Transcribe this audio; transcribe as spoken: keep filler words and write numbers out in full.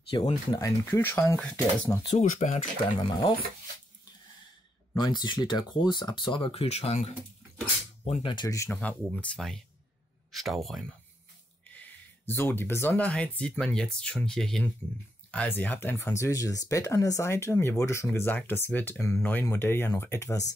Hier unten einen Kühlschrank, der ist noch zugesperrt, sperren wir mal auf. neunzig Liter groß, Absorberkühlschrank und natürlich nochmal oben zwei Stauräume. So, die Besonderheit sieht man jetzt schon hier hinten. Also ihr habt ein französisches Bett an der Seite. Mir wurde schon gesagt, das wird im neuen Modell ja noch etwas